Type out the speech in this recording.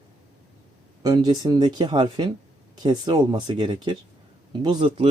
Öncesindeki harfin kesre olması gerekir. Bu zıtlığı